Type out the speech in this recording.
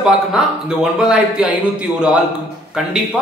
பார்க்கணும்னா இந்த 9501 ஆளுக்கும் கண்டிப்பா.